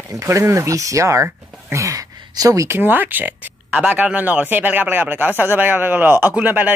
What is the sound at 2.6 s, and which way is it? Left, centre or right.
Speech, right.